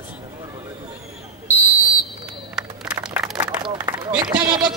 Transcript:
Beta maboko.